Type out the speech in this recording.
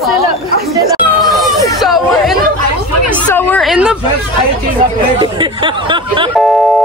So we're in the.